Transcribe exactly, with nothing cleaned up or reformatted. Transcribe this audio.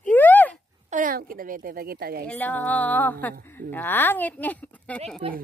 Ano, kita bete, pakita guys. Hello. Angit ngit.